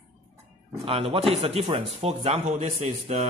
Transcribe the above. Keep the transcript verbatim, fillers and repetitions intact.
And what is the difference? For example, this is the